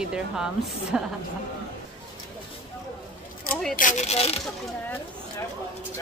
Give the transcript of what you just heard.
Dirhams. Okay tayo guys sa Pinas.